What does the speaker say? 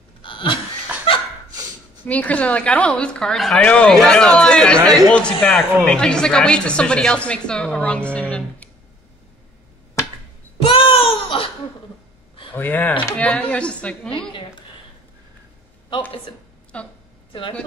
Me and Chris are like, I don't wanna lose cards. I know, I know. That's why I It holds you back from making I'm just like, I wait rash till somebody else decisions. makes a wrong decision. Boom. Oh yeah. Yeah, I was just like Thank you. Oh, is it Oh. Did I